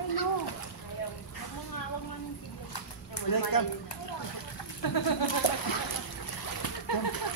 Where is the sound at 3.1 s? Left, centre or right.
Left.